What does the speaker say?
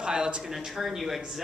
Pilot's going to turn you exactly.